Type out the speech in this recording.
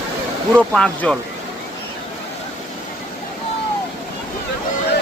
পুরো পাঁক জল।